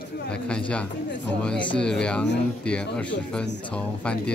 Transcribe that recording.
来看一下，我们是2点20分从饭店。